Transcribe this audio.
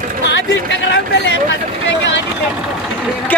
आज इंस्टाग्राम पे ले।